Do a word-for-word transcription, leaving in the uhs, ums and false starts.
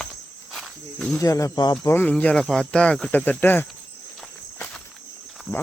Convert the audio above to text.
இஞ்சால பார்ப்போம். இஞ்சால பார்த்தா கிட்டத்தட்ட.